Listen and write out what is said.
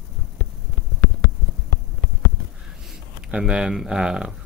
And then